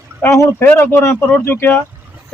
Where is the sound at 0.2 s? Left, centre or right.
Left.